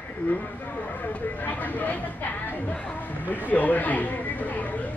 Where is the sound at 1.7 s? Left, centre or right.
Left.